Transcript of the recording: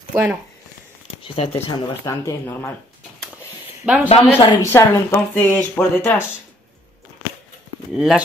Bueno. Se está estresando bastante, es normal. Vamos a revisarlo entonces por detrás. Las